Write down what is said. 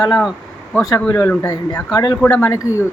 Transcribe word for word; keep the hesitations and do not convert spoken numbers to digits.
చాలా పోషక విలువలు ఉంటాయండి. ఆ కాడలు కూడా మనకి.